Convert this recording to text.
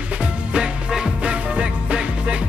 Tick, tick, tick, tick, tick, tick.